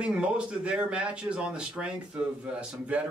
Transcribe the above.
Most of their matches on the strength of some veterans.